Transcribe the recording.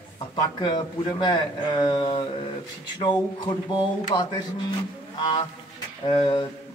A pak půjdeme příčnou chodbou páteřní a